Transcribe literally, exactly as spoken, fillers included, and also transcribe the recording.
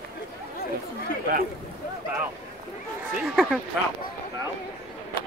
Bow. Bow. See? Bow. Bow.